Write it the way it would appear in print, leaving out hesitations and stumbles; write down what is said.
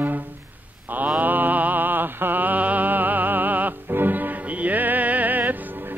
Aha, jetzt.